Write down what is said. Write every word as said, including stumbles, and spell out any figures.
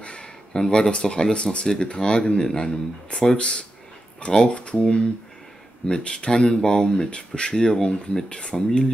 Dann war das doch alles noch sehr getragen in einem Volksbrauchtum mit Tannenbaum, mit Bescherung, mit Familie.